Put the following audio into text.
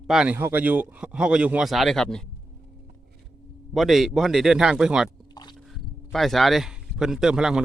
ป้านี่เฮาก็อยู่หัวสาเด้ครับนี่ บ่ทันได้เดินทางไปฮอด ปลายสาเด้เพิ่นเติมพลัง